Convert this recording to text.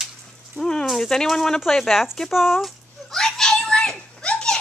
Does anyone want to play basketball?